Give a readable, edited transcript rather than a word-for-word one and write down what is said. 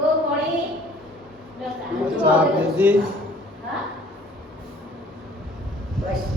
પાણી. ચા પીધી. હા. બસ.